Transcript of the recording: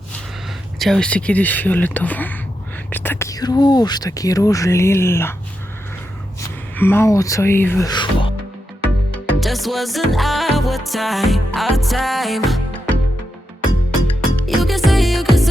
Widziałyście kiedyś fioletową? Czy taki róż lila. Mało co jej wyszło. Just wasn't our time, our time. You can say, you can say.